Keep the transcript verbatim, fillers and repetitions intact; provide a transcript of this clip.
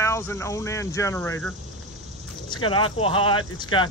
Thousand Onan generator. It's got aqua hot. It's got